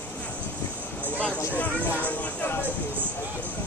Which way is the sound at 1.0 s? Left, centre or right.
Left.